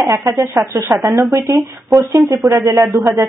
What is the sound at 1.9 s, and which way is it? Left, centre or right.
Speech, right.